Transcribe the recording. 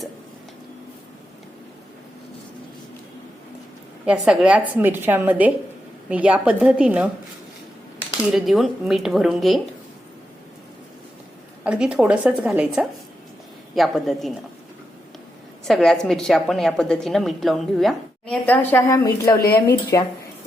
या सगळ्याच मिरच्यांमध्ये मी या पद्धतीनं चीर देऊन मीठ भरून घेईन. अगदी थोडंसंच घालायचं या पद्धतीनं. सगळ्याच मिरच्या आपण या पद्धतीनं मीठ लावून घेऊया. आणि आता अशा ह्या मीठ लावलेल्या मिरच्या.